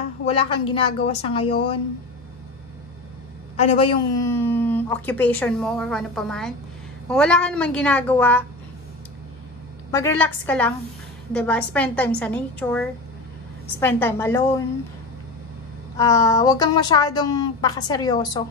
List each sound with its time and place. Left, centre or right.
0.3 s speech: centre
3.6 s speech: centre
9.8 s speech: centre
16.0 s speech: centre